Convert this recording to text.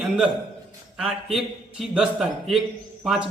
અંદર આ 1થી 10 તારીખ, 1/5.